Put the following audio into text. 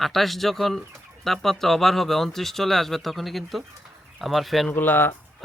28 যখন তাপমাত্রা ওভার হবে, 29 চলে আসবে, তখনই কিন্তু আমার ফ্যানগুলা।